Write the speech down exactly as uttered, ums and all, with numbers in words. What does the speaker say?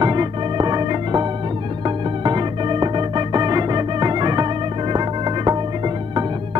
(no speech)